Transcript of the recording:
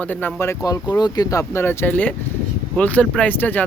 আমাদের নাম্বারে কল করেও কিন্তু আপনারা চাইলে হোলসেল প্রাইসটা।